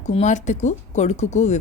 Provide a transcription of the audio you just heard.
కుమార్తెకు కొడుకుకు.